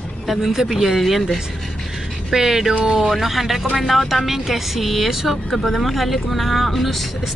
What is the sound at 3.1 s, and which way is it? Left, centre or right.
Speech, centre.